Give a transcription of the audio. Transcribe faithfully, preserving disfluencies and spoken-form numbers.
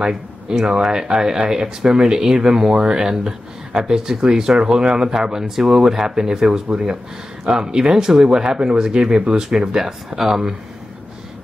I, you know, I, I, I experimented even more, and I basically started holding down the power button and see what would happen if it was booting up. Um, eventually, what happened was it gave me a blue screen of death. Um,